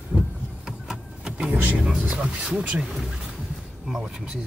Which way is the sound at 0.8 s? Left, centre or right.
Centre.